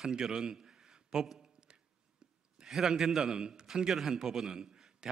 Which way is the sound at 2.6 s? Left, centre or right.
Centre.